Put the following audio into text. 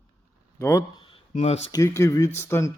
От наскільки відстань.